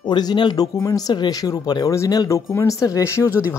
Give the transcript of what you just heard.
Original ডকুমেন্টসের রেশিওর উপরে। Original ডকুমেন্টসের ratio যদি